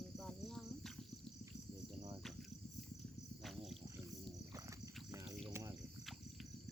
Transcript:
ปานยัง เดี๋ยวจะน้อยก่อน ล้างหม้อของเพิ่นจักหน่อยก่อน หญ้าลงมาก่อน